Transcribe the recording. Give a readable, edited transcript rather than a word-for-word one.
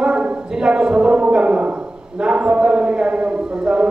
जिल्लाको सदरमुकाममा नाम दर्ता गर्ने कार्यक्रम सञ्चालन।